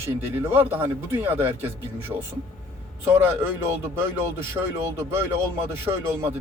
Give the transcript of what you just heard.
Şeyin delili var da hani bu dünyada herkes bilmiş olsun. Sonra öyle oldu, böyle oldu, şöyle oldu, böyle olmadı, şöyle olmadı.